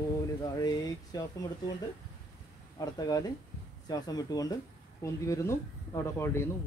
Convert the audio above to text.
താഴേക്ക് ശ്വാസം എടുത്തുകൊണ്ട് അടുത്ത കാല് ശ്വാസം വിട്ടുകൊണ്ട് പൊന്തി വരുന്നു, അവിടെ ഹോൾഡ് ചെയ്യുന്നു.